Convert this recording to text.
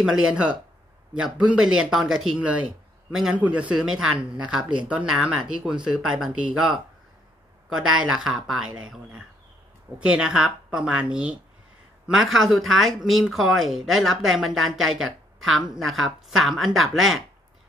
มาเรียนเถอะ อย่าเพิ่งไปเรียนตอนกระทิงเลย ไม่งั้นคุณจะซื้อไม่ทันนะครับ เหรียญต้นน้ำอ่ะที่คุณซื้อไปบางทีก็ได้ราคาปลายแล้วนะ โอเคนะครับ ประมาณนี้ มาข่าวสุดท้าย meme coin ได้รับแรงบันดาลใจจากทรัมป์นะครับ3อันดับแรก